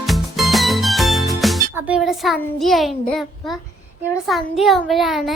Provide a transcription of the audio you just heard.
അപ്പോൾ ഇവിടെ സന്ധ്യയായിട്ടുണ്ട്. അപ്പോൾ ഇവിടെ സന്ധ്യ ആകുമ്പോഴാണ്.